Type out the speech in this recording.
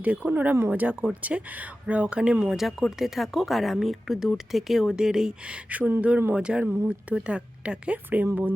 দেখুন ওরা মজা করছে, ওরা ওখানে মজা করতে থাকুক, আর আমি একটু দূর থেকে ওদের এই সুন্দর মজার মুহূর্তটাকে ফ্রেম বন্দি।